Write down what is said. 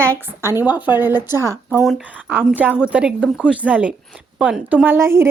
Snacks आणि वाफळलेला चहा पाहून आमच्या आहो तर एकदम खुश झाले. पण तुम्हाला ही.